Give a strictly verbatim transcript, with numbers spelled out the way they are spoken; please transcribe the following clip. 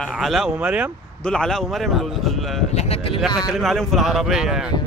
علاء ومريم، دول علاء ومريم اللي, اللي إحنا اتكلمنا اللي إحنا اتكلمنا عليهم في العربية يعني.